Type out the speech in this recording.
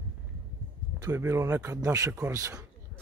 Tu je bilo nekad naše korzo.